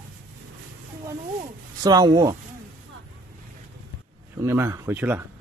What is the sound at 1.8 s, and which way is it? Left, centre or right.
Speech, centre.